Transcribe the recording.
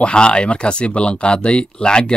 Waxa ay markaasi ballanqaaday lacag.